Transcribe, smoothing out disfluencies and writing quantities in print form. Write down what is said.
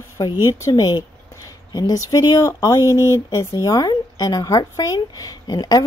For you to make. In this video, all you need is a yarn and a heart frame, and